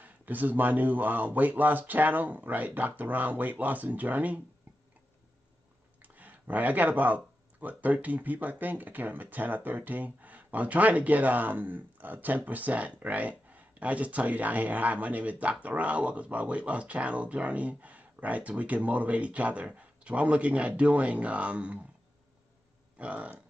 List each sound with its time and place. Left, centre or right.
0.0 s speech: right
6.0 s speech: right
22.9 s burping: right